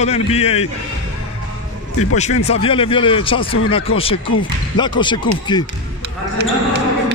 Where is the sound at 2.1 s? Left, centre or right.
Centre.